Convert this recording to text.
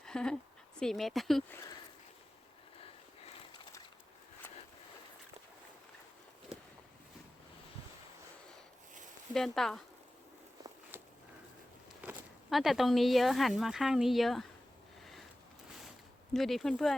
4 เมตร เดินต่อ ว่าแต่ตรงนี้เยอะหันมาข้างนี้เยอะ ดูดิเพื่อนๆ